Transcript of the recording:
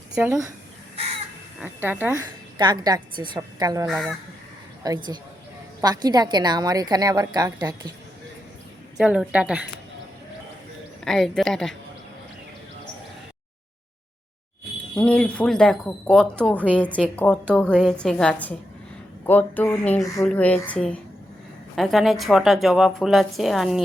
চলো আর টাটা। কাক ডাকছে সকালবেলা, দেখো ওই যে পাখি ডাকে না, আমার এখানে আবার কাক ডাকে। চলো টাটা, আর টাটা। নীল ফুল দেখো কত হয়েছে, কত হয়েছে গাছে, কত নীল ফুল হয়েছে। এখানে 6টা জবা ফুল আছে আর।